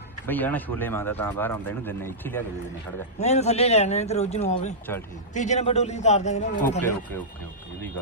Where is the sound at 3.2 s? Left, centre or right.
Left.